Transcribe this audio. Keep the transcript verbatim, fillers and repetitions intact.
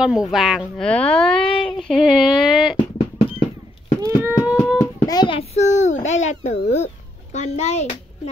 Con màu vàng. Đấy. Đây là sư, đây là tử. Còn đây.